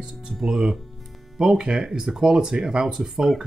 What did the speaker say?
to blur. Bokeh is the quality of out of focus.